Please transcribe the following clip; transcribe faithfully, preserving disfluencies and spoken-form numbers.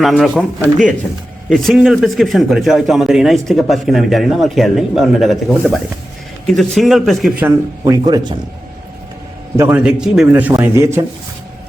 নানা রকম দিয়েছেন। এই সিঙ্গেল প্রেসক্রিপশন করেছে, হয়তো আমাদের এনআইএইচ থেকে পাস কিনা আমি জানি না, আমার খেয়াল নেই, বা অন্য জায়গা থেকে হতে পারে, কিন্তু সিঙ্গেল প্রেসক্রিপশন উনি করেছেন। যখন দেখছি বিভিন্ন সময় দিয়েছেন।